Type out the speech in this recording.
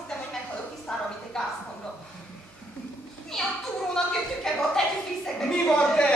Hittem, hogy meghalok tisztára, mint egy gázkamra. Mi a túrónak jöttünk ebbe a tetűfészekbe? Mi van te?